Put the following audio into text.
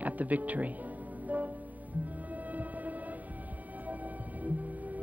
At the victory.